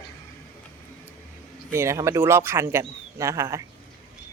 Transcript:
นี่นะคะ มาดูรอบคันกันนะคะ